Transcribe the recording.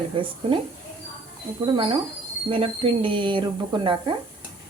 కలిపేసుకుని ఇప్పుడు మనం మినప్పిండి రుబ్బుకున్నాక.